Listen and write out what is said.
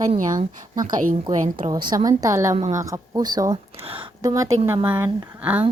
Kanyang nakaengkwentro. Samantala, mga kapuso, dumating naman ang